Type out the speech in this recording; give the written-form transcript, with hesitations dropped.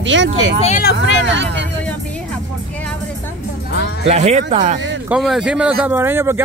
Dientes. Sí, los frenos. Le digo yo a mi hija, ¿por qué abre tanto la jeta? ¿Cómo decimos los salvadoreños? ¿Por qué?